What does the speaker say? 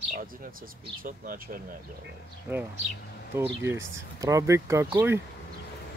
11 500 начальная говорит. Да, торг есть. Пробег какой?